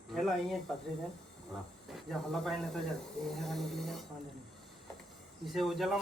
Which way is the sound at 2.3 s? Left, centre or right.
Centre.